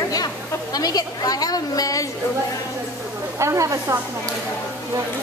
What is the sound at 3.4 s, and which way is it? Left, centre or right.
Speech, right.